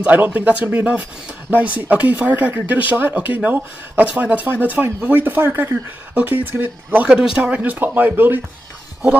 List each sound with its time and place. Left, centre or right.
0.0 s speech: right
7.1 s speech: centre; by 8.4 s right